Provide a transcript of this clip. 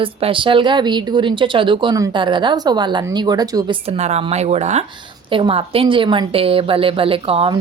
స్పెషల్గా వీటి గురించే చదువుకొని ఉంటారు కదా, సో వాళ్ళన్నీ కూడా చూపిస్తున్నారు ఆ అమ్మాయి కూడా. ఇక మా అత్త ఏం చేయమంటే భలే భలే కామెడీ.